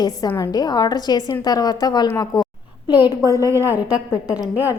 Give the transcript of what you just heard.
చేసామండి. ఆర్డర్ చేసిన తర్వాత వాళ్ళు మాకు ప్లేట్ బదులు ఇలా అరిటాకు పెట్టారండి.